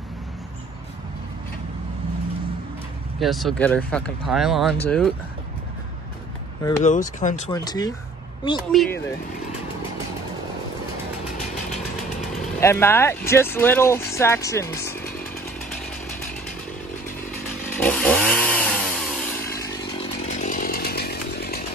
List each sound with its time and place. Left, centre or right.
3.2 s speech: centre
6.8 s speech: left
7.5 s speech: centre
8.7 s speech: centre
12.5 s speech: centre
17.7 s chainsaw: centre
20.2 s chainsaw: left